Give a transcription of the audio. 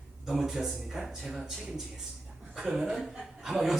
넘어뜨렸으니까 제가 책임지겠습니다. 그러면은 아마.